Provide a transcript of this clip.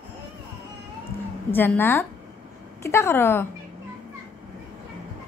জান্নাত, কিতা করো?